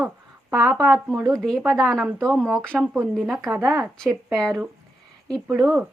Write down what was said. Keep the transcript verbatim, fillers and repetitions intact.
పాపాత్ముడు దీపదానంతో మోక్షం పొందిన కథ చెప్పారు. ఇప్పుడు.